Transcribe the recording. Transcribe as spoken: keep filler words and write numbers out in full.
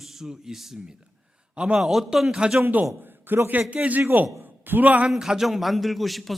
수 있습니다. 아마 어떤 가정도 그렇게 깨지고 불화한 가정 만들고 싶어서.